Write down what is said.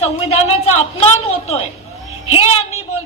संविधानाचा अपमान होतोय हे आम्ही बोलतो.